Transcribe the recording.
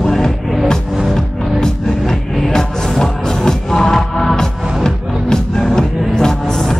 Way. They made us what we are. They're with us.